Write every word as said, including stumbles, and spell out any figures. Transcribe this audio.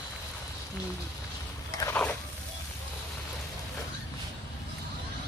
Hmm.